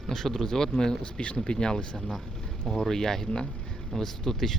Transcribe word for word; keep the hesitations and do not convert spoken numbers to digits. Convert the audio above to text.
Ну що, друзі, от ми успішно піднялися на гору Ягідна на висоту.